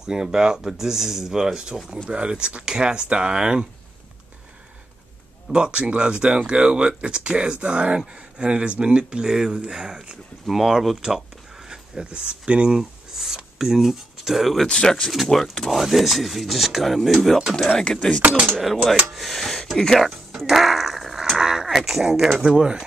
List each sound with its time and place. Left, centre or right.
0.0 s speech: centre
5.5 s speech: right; by 11.0 s centre
11.6 s speech: centre
12.7 s speech: centre
14.7 s speech: centre
15.7 s speech: centre
17.9 s speech: centre
18.2 s speech: right
19.1 s speech: centre
20.1 s a sound: centre
22.4 s speech: centre